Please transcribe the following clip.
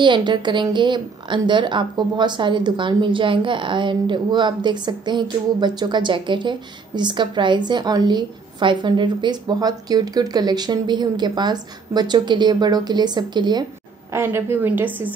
Enter करेंगे अंदर आपको बहुत सारे दुकान मिल जाएंगे एंड वो आप देख सकते हैं कि वो बच्चों का जैकेट है जिसका प्राइस है ओनली 500 रुपीज़। बहुत cute cute collection भी है उनके पास, बच्चों के लिए, बड़ों के लिए, सबके लिए। एंड अभी विंटर सीजन।